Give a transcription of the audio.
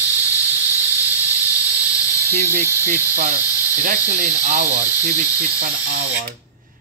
Cubic feet per, it's actually an hour, cubic feet per hour.